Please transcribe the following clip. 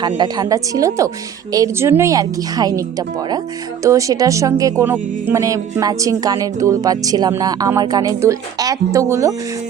ঠান্ডা ঠান্ডা ছিল তো এর জন্যই আর কি হাইনেকটা পরা। তো সেটার সঙ্গে কোনো মানে ম্যাচিং কানের দুল পাচ্ছিলাম না। আমার কানের দুল এতগুলো।